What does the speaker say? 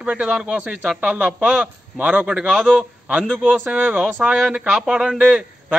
పెట్టేదానికోసం ఈ చట్టాలు తప్ప మరొకటి కాదు. అందుకోసమే వ్యవసాయాన్ని కాపాడండి.